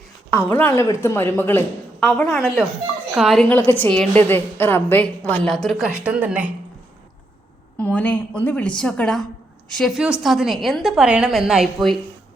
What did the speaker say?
അവളാണല്ലോ ഇവിടുത്തെ മരുമകള്, അവളാണല്ലോ കാര്യങ്ങളൊക്കെ ചെയ്യേണ്ടത്. റബ്ബേ, വല്ലാത്തൊരു കഷ്ടം തന്നെ. മോനെ ഒന്ന് വിളിച്ചു നോക്കടാ. ഷെഫി ഉസ്താദിനെ എന്ത് പറയണമെന്നായിപ്പോയി.